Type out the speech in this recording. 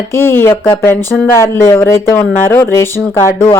ఈ యొక్క పెన్షన్దారులు ఎవరైతే ఉన్నారో రేషన్ కార్డు,